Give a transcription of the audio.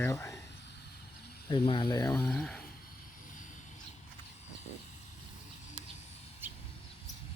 ไปมาแล้วนะฮะ